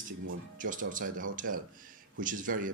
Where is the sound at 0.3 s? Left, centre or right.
Right.